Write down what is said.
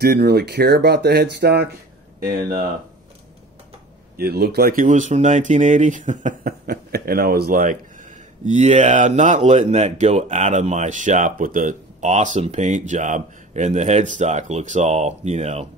Didn't really care about the headstock, and it looked like it was from 1980. And I was like, yeah, not letting that go out of my shop with an awesome paint job, and the headstock looks all, you know,